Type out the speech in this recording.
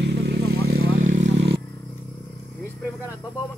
Spray mo ka na, babaw man.